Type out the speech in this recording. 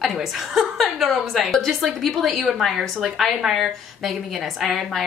Anyways, I don't know what I'm saying. But just like the people that you admire. So like I admire Megan McGinnis. I admire